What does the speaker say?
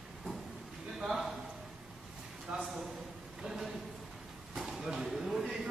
Ingat ha. Taas mo.